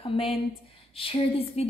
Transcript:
Comment, share this video.